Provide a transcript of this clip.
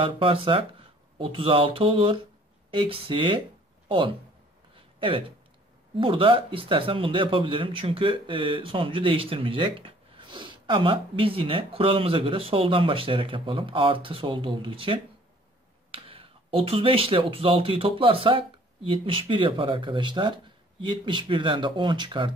Çarparsak 36 olur. Eksi 10. Evet. Burada istersen bunu da yapabilirim. Çünkü sonucu değiştirmeyecek. Ama biz yine kuralımıza göre soldan başlayarak yapalım. Artı solda olduğu için. 35 ile 36'yı toplarsak 71 yapar arkadaşlar. 71'den de 10 çıkart.